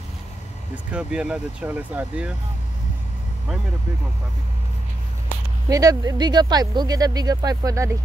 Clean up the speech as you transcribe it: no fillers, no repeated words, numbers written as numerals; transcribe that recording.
This could be another trellis idea. Bring me the big one, Papi. With a bigger pipe. Go get a bigger pipe for Daddy.